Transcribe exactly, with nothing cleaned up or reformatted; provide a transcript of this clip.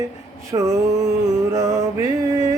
সৌরভে।